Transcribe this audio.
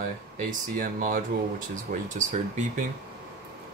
ACM module, which is what you just heard beeping.